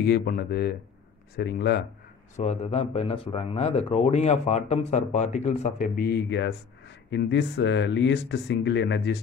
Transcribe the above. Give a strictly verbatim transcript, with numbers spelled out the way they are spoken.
Behave பண்ணுது, சரிங்களா? So அதை தான் இப்போ என்ன சொல்கிறாங்கன்னா, the crowding of atoms or particles of a B E gas in this least single energy.